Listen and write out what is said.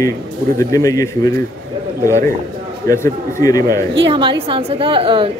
पूरे दिल्ली में ये शिविर लगा रहे हैं या सिर्फ इसी एरिया में आए हैं? ये हमारी सांसदा।